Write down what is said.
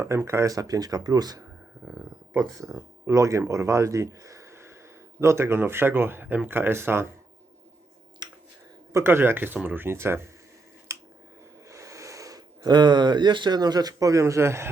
MKS-a 5K Plus pod logiem Orvaldi do tego nowszego MKS-a. Pokażę, jakie są różnice. Jeszcze jedną rzecz powiem, że